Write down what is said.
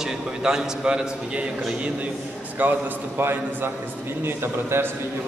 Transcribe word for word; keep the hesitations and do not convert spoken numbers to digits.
Відповідальність перед своєю країною, скаут виступає на захист вільної та братерської.